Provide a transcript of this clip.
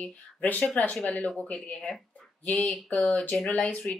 वृश्चिक राशि वाले लोगों के लिए है। ये एक जनरलाइज्ड।